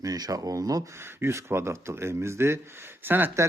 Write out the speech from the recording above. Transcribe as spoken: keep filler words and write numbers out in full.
inşa olunub. yüz kvadratlıq evimizdir. Sənədləri.